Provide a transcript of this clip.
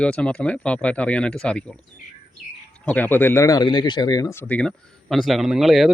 ചോദിച്ചാൽ മാത്രമേ പ്രോപ്പറായിട്ട് അറിയാനായിട്ട് സാധിക്കുകയുള്ളൂ. ഓക്കെ, അപ്പോൾ ഇത് എല്ലാവരുടെയും അറിവിലേക്ക് ഷെയർ ചെയ്യണം, ശ്രദ്ധിക്കണം, മനസ്സിലാക്കണം. നിങ്ങൾ ഏത്